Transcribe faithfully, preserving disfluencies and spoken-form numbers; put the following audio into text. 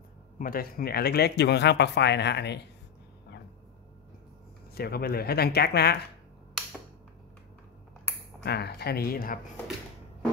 มันจะมีอันเล็กๆอยู่ข้างๆปลั๊กไฟนะฮะอันนี้ เสียบเข้าไปเลยให้ดังแก๊กนะฮะ อ่าแค่นี้นะครับ